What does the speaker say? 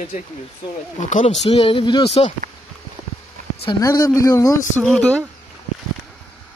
Bakalım suyun yerini biliyorsa. Sen nereden biliyorsun lan su burada?